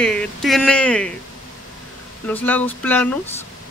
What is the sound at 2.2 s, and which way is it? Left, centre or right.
Speech, centre.